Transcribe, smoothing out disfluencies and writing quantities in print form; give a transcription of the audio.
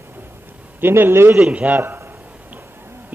ဒီနှစ်၄ချိန်ဖျား။